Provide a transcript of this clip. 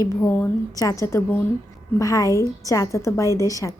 বোন, চাচাতো বোন, ভাই, চাচাতো ভাইদের সাথে।